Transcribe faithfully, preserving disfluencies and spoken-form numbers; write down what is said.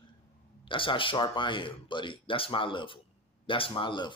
That's how sharp I am, buddy. That's my level. That's my level.